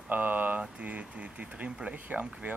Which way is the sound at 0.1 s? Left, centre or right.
Right.